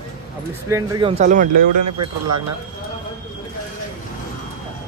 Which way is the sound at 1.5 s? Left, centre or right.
Right.